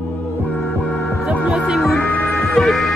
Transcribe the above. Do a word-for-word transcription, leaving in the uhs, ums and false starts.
Bienvenue à Séoul.